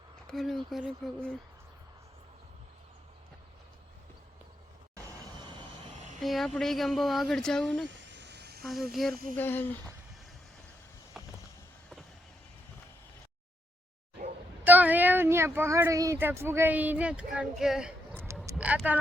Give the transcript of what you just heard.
ભલું કરે ભગવાન. એ આપણે એ ગામ બહુ આગળ જવું નથી, પાછું ઘેર પુગાય હે ને. તો હે ત્યાં પહાડ અહીં ત્યાં પુગાય નથી, કારણ કે આ તારો.